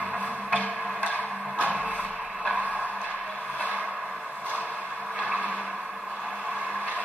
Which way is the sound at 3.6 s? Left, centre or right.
Right.